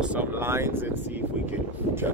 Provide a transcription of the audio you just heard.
Some lines and see if we can.